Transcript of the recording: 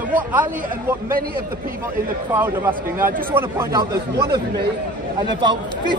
What Ali and what many of the people in the crowd are asking. Now, I just want to point out there's one of me and about